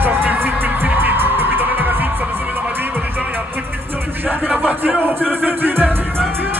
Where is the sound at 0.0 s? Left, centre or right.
Right.